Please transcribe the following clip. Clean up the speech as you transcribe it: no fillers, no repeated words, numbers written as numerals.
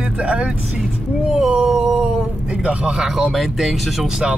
Dit eruit ziet. Wow. Ik dacht, we gaan gewoon bij een tankstation staan.